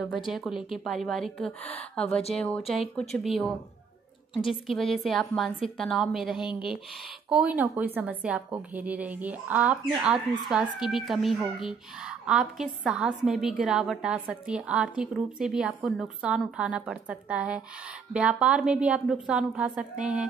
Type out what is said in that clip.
वजह को लेके, पारिवारिक वजह हो चाहे कुछ भी हो, जिसकी वजह से आप मानसिक तनाव में रहेंगे। कोई ना कोई समस्या आपको घेरी रहेगी। आप में आत्मविश्वास की भी कमी होगी, आपके साहस में भी गिरावट आ सकती है, आर्थिक रूप से भी आपको नुकसान उठाना पड़ सकता है, व्यापार में भी आप नुकसान उठा सकते हैं।